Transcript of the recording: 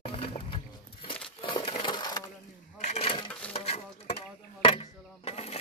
Ya Rabbel Alemin. Hazır olan sevabı Hazreti Adem Aleyhisselam'dan.